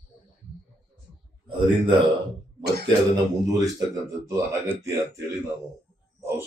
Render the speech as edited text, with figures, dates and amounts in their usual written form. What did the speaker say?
ಅದರಿಂದ ಮತ್ತೆ ಅದನ್ನ ಮುಂದುವರಿಸ್ತಕ್ಕಂಥದ್ದು ಅನಗತ್ಯ ಅಂತೇಳಿ ನಾನು ಭಾವಿಸ್ತೇನೆ.